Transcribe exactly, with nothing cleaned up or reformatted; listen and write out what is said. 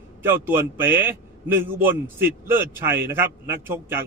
เจ้าตวนเป๋หนึ่งอุบลสิทธิ์เลิศชัยนะครับ นักชกจาก